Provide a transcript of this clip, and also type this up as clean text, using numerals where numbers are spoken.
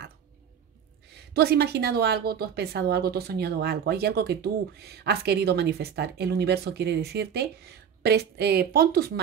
Tú has imaginado algo, tú has pensado algo, tú has soñado algo. Hay algo que tú has querido manifestar. El universo quiere decirte, pon tus